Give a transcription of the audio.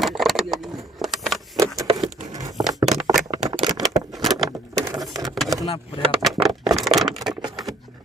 उतना पर्याप्त।